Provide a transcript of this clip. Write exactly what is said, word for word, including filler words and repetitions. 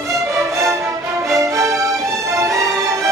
(no speech)